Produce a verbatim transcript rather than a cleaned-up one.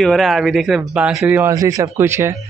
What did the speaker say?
हो रहा है। अभी देख रहे हैं बांसुरी वांसुरी सब कुछ है।